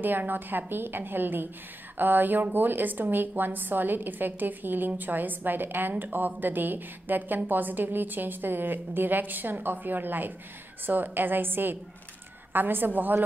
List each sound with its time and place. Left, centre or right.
0.0 s a woman's voice: right